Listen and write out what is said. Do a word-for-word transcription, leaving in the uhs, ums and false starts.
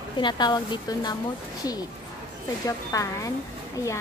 Tinatawag dito na mochi sa Japan. Ayan.